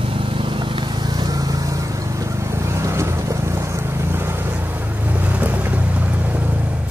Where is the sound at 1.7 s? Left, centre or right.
Right.